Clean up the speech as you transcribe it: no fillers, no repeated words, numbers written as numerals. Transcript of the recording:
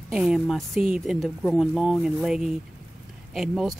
And my seeds end up growing long and leggy. And most